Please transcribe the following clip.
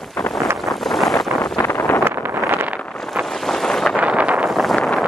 (no speech)